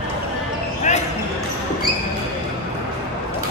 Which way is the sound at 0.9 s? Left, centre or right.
Left.